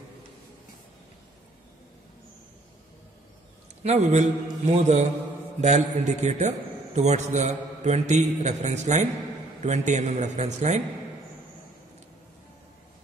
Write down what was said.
Now we will move the dial indicator towards the 20 reference line, 20 mm reference line.